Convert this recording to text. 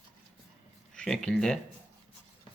Şu şekilde.